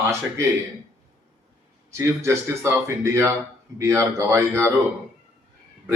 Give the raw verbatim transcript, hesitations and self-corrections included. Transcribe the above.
Aashiqui Chief Justice of India B R Gavai గారు.